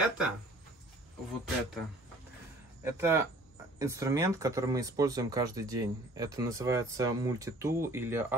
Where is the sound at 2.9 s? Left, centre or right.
Centre.